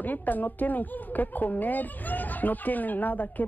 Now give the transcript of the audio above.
Ahorita no tienen qué comer, no tienen nada que.